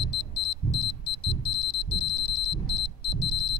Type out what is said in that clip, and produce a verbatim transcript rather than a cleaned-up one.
(no speech)